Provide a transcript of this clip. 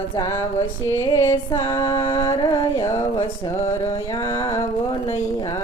જાવશે સાર, અવસર આવો નહીં.